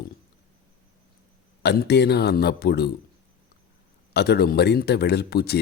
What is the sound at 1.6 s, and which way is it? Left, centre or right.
A man's voice, left.